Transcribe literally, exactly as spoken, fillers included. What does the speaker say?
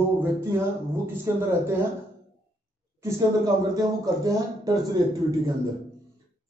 व्यक्ति हैं वो किसके अंदर रहते हैं, किसके अंदर काम करते हैं, वो करते हैं टर्सरी एक्टिविटी के अंदर।